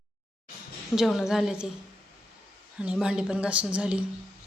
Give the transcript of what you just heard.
जेवणं झाले ती आणि भांडी पण घासून झाली.